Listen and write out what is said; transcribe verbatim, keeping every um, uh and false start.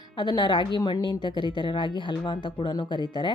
ಅದನ್ನು ರಾಗಿ ಮಣ್ಣಿ ಅಂತ ಕರೀತಾರೆ, ರಾಗಿ ಹಲ್ವಾ ಅಂತ ಕೂಡ ಕರೀತಾರೆ.